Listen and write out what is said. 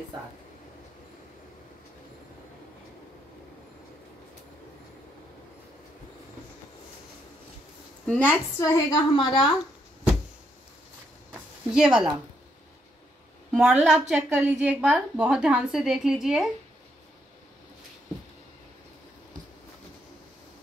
साथ। नेक्स्ट रहेगा हमारा ये वाला मॉडल, आप चेक कर लीजिए एक बार, बहुत ध्यान से देख लीजिए।